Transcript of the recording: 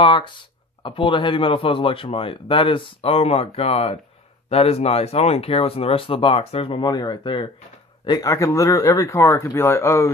Box. I pulled a Heavymetalfoes Electrumite. That is, oh my god. That is nice. I don't even care what's in the rest of the box. There's my money right there. I could literally, every card could be like, oh